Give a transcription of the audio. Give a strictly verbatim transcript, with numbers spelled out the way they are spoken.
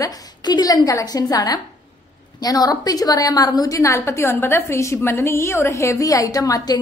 കിടിലൻ കളക്ഷൻസ് ആണ്. ഞാൻ ഉറപ്പിച്ചു പറയാം, അറുന്നൂറ്റി നാൽപ്പത്തി ഒൻപത് ഫ്രീ ഷിപ്മെന്റിന് ഈ ഒരു ഹെവി ഐറ്റം മറ്റെങ്ങും.